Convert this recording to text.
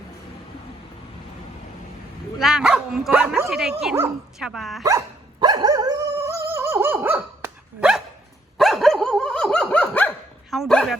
ล้างกรงก่อนมันสิได้กินชาบา เฮาดูแบบ